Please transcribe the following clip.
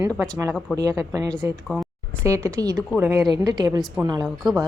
2 பச்சை மிளகாய் பொடியாக கட் பண்ணிட்டு சேர்த்துக்கோங்க. சேர்த்துட்டு இது கூடவே 2 டேபிள் ஸ்பூன் அளவுக்கு.